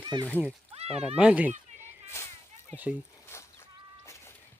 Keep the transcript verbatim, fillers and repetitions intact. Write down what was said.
અહીંયા પારા બાંધીને પછી.